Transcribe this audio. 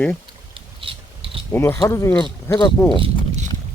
오늘 하루 종일 해갖고.